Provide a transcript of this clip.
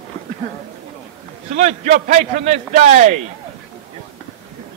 Salute your patron this day.